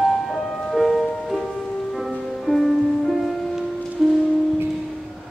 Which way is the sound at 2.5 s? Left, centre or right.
Left.